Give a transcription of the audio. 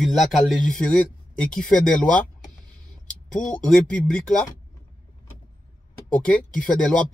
Vil la k al lejifere e ki fè de lwa pou repiblik la, ok, ki fè de lwa.